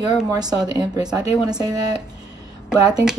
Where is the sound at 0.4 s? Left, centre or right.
Centre.